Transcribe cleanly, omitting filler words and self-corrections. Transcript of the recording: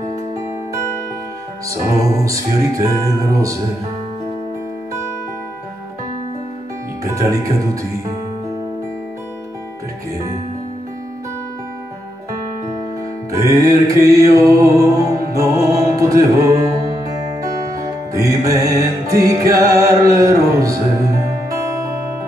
Sono sfiorite le rose, i petali caduti, perché? Perché io non potevo dimenticare le rose.